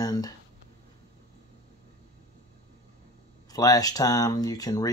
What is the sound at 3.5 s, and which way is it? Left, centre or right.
Speech, centre.